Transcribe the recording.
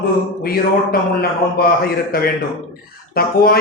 உயிரோட்டமுள்ள நோன்பாக இருக்க வேண்டும். தக்வா.